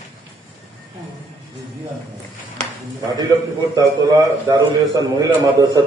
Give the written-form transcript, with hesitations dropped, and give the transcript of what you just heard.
ভাটি লক্ষ্মীপুর তালতলা দারুল ইহসান মহিলা মাদ্রাসা।